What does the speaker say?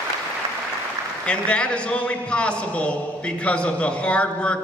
And that is only possible because of the hard work